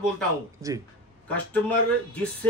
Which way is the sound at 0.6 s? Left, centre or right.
Centre.